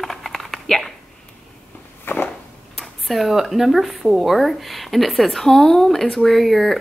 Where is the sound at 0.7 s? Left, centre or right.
Centre.